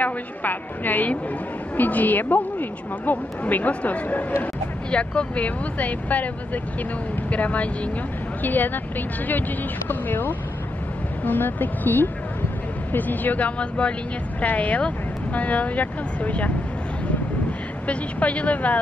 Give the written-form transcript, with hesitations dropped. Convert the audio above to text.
Arroz de pato. E aí, pedi. É bom, gente, mas bom. Bem gostoso. Já comemos, aí paramos aqui no gramadinho, que é na frente de onde a gente comeu. Luna tá aqui, pra gente jogar umas bolinhas pra ela, mas ela já cansou já. Depois a gente pode levar.